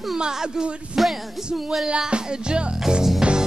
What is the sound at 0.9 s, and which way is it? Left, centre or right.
Music, centre.